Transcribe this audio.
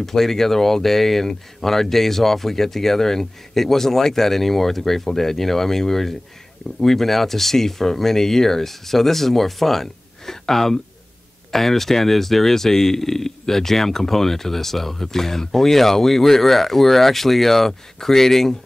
Play together all day, and on our days off we get together, and it wasn't like that anymore with the Grateful Dead. You know, I mean, we've been out to sea for many years, so this is more fun. I understand there is a jam component to this, though, at the end. Oh, yeah, we're actually creating.